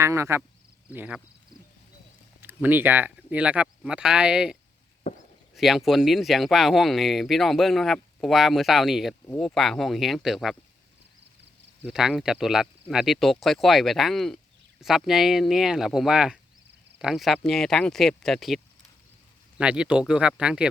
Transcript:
างเนาะครับเนี่ยครับ มื้อนี้ก็นี่แหละครับ มาถ่าย เสียงฝนดินเสียงฟ้าห้องให้พี่น้องเบิ้งเนาะครับเพราะว่ามื้อเช้านี่ก็โอ้ฟ้าห้องแห้งเติบครับ อยู่ทั้งจัตุรัสนาที่ตกค่อยๆไปทั้งซับใหญ่เนี่ยแหละผมว่า ทั้งซับใหญ่ทั้งเทพสถิต นาที่ตกอยู่ครับทั้งเทพ